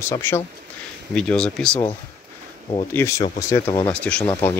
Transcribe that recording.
Сообщал, видео записывал. Вот, и все. После этого у нас тишина полнейшая.